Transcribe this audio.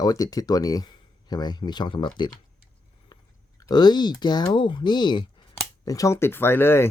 เอาไว้ติดที่ตัวนี้ใช่ไหมมีช่องสำหรับติด เอ้ยแจ๋วนี่ เป็นช่องติดไฟเลย